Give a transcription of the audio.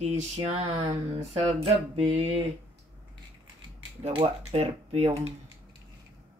Sa gabi. Gawa perfume.